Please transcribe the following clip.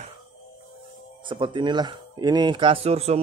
Seperti inilah. Ini kasur semua.